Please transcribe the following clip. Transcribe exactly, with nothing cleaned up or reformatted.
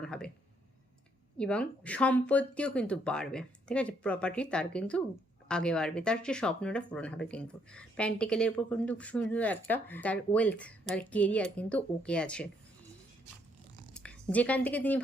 হবে এবং সম্পত্তিও কিন্তু বাড়বে, ঠিক আছে? প্রপার্টি তার কিন্তু আগে বাড়বে, তার যে স্বপ্নটা পূরণ হবে কিন্তু। প্যান্টিকেলের উপর কিন্তু সুন্দর একটা তার ওয়েলথ, তার কেরিয়ার কিন্তু ওকে আছে, যেখান থেকে তিনি।